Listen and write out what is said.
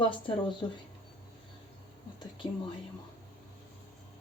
Класти розові. Отакі маємо.